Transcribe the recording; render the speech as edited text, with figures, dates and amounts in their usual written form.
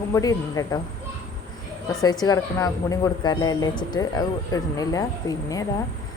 പൊടി ഇടുന്നുണ്ട് കേട്ടോ. പ്രസവിച്ച് കിടക്കുന്ന ആൾക്കും കൂടിയും കൊടുക്കാമല്ലേ അല്ലേ വെച്ചിട്ട് അത് ഇടുന്നില്ല. പിന്നെ ഇതാ.